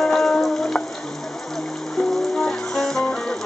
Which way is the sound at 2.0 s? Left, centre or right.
Centre.